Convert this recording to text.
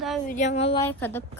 Videoma like atyp.